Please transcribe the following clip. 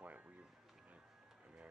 Point, we America.